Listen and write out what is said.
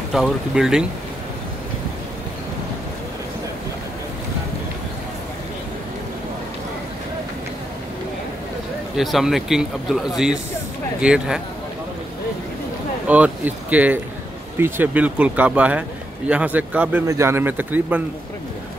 Tower की building. ये सामने किंग अब्दुल अजीज़ गेट है और इसके पीछे बिल्कुल काबा है। यहाँ से काबे में जाने में तकरीबन